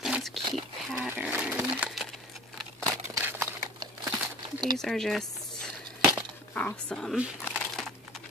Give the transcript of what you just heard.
That's cute pattern. These are just awesome.